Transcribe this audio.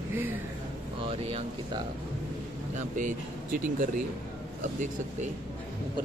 और ये अंकिता यहाँ पे चीटिंग कर रही है, अब देख सकते हैं ऊपर।